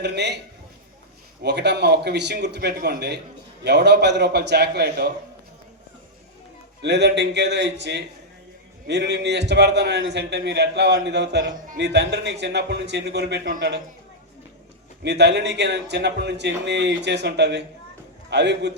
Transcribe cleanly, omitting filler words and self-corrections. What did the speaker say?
తండ్రిని ఒకటమ్మ, ఒక్క విషయం గుర్తుపెట్టుకోండి. ఎవడో 10 రూపాయల చాక్లెట్ లేదంటే ఇంకేదో ఇచ్చి నేను నిన్ను ఇష్టపడతాను అనేసి అంటే మీరు ఎట్లా వాడిని ఇదవుతారు? నీ తండ్రి నీకు చిన్నప్పటి నుంచి ఎన్ని కొనిపెట్టి ఉంటాడు? నీ తల్లి నీకు చిన్నప్పటి నుంచి ఎన్ని చేసి ఉంటుంది? అవి గుర్తు.